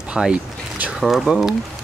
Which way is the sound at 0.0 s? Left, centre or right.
Centre.